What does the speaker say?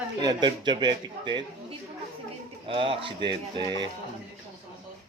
Ayan, diabetic din? Hindi po, aksidente. Ah, aksidente.